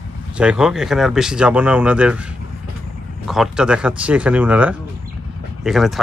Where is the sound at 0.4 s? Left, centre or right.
Centre.